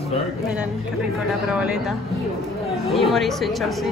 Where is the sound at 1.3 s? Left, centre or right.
Centre.